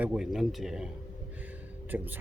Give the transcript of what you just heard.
되고 있는지 지금.